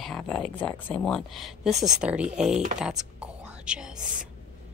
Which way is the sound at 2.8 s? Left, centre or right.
Centre.